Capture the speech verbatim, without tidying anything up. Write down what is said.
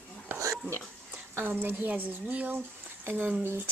No. Um, then he has his wheel, and then the